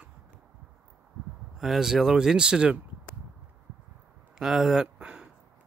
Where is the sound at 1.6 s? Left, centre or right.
Centre.